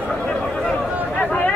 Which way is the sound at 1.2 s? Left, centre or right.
Centre.